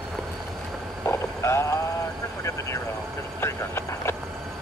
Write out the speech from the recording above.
Chris will get the new rail. Give us 3 car.